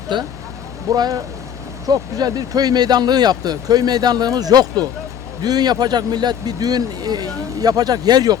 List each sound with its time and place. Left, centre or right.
0.1 s speech: right
0.9 s speech: right